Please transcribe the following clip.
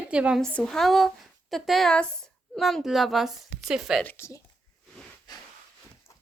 Świetnie Wam słuchało, to teraz mam dla Was cyferki.